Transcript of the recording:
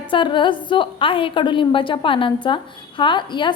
रस जो आहे कडुलिंबाच्या पानांचा हा या.